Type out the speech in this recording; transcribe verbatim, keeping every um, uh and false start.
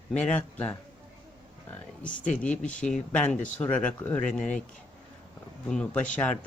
Merakla istediği bir şeyi ben de sorarak, öğrenerek bunu başardım.